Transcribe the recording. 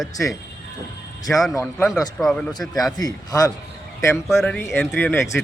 વચ્ચે જ્યાં non plan રસ્તો આવેલો છે ત્યાંથી હાલ ટેમ્પરરી એન્ટ્રી અને એક્ઝિટ.